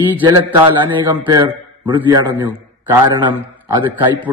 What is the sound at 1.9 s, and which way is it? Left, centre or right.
A man's voice, centre.